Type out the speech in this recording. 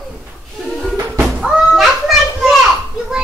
Oh, that's my gift.